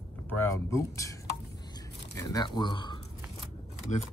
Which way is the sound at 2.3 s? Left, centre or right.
Centre.